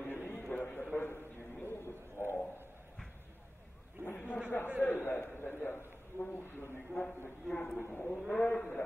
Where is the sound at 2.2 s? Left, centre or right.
Right.